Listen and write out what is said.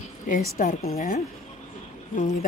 டேஸ்ட்டாக இருக்குங்க. இதை.